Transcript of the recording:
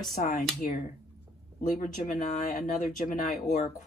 Sign here. Libra, Gemini, another Gemini or